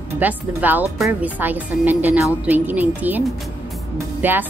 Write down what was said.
Best Developer Visayas and Mindanao 2019, Best